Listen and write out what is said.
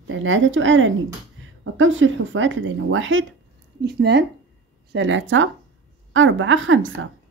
3 أرانب. وكم سلحفاة لدينا؟ 1، 2، 3، 4، 5.